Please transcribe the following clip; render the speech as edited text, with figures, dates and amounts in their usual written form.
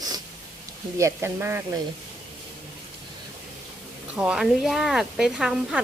เบียดกันมากเลย ขออนุญาตไปทำผัด